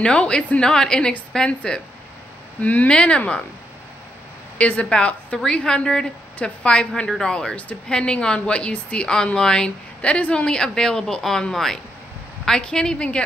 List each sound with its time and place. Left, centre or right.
0.0 s a woman's voice: centre
4.6 s a woman's voice: centre